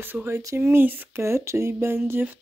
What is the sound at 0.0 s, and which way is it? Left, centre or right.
Speech, right.